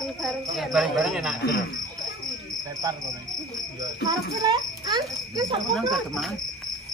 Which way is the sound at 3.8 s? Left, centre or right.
Centre.